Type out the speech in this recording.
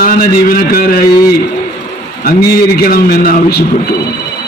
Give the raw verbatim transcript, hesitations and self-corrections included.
ജീവനക്കാരായി അംഗീകരിക്കണം എന്നാവശ്യപ്പെട്ടു.